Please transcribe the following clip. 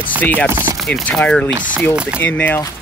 See, that's entirely sealed in now.